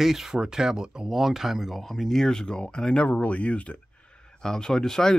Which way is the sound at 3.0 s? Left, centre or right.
Left.